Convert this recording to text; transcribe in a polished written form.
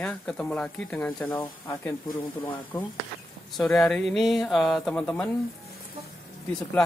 Ketemu lagi dengan channel Agen Burung Tulungagung. Sore hari ini teman-teman, di sebelah